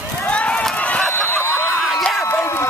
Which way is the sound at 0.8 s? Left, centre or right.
Left.